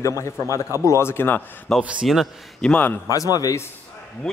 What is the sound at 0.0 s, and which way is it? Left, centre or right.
Speech, left.